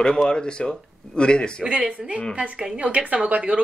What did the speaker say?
れもあれですよ、腕ですよ。腕ですね、確かにね。お客様こうやって喜